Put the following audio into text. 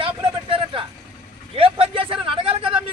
యాప్లో పెట్టారట. ఏ పని చేశారని అడగాలి కదా.